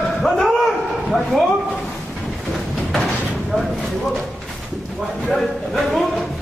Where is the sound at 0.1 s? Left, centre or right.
Centre.